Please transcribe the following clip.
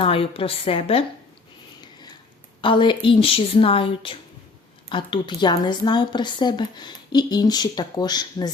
Знаю про себе, але інші знають. А тут я не знаю про себе, і інші також не.